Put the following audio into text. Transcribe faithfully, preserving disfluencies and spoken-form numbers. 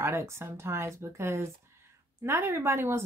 Products sometimes because not everybody wants